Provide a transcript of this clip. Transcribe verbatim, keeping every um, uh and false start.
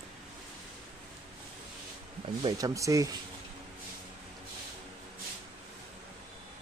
Bánh bảy trăm xi.